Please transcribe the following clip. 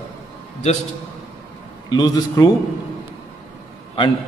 Just loose the screw and